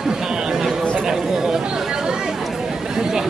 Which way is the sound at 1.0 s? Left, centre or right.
Centre.